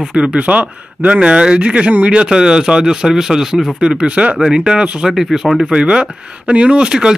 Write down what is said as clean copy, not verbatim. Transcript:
50 ருபீஸாக. Then education media charges service charges வந்து 50 rupees. Then internal society fees 75. Then university.